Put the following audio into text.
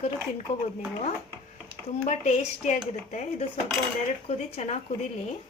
ತಿನ್ಕೋಬೋದು ನೀವು, ತುಂಬ ಟೇಸ್ಟಿಯಾಗಿರುತ್ತೆ ಇದು. ಸ್ವಲ್ಪ ಒಂದೆರಡು ಕುದಿ ಚೆನ್ನಾಗಿ ಕುದೀಲಿ.